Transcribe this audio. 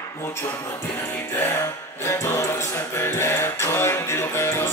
Muchos no tienen idea de todo lo que se pelea. Todo pero.